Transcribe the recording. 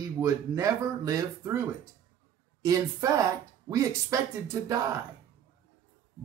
Would never live through it. In fact, we expected to die.